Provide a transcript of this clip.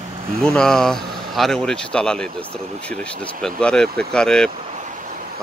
Luna are un recital al ei de strălucire și de splendoare pe care